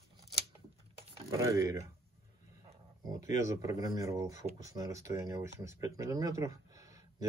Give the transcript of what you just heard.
Проверю. Вот я запрограммировал фокусное расстояние 85 мм.